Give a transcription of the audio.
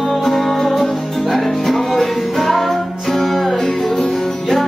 แต่เขายังรักเธออยู่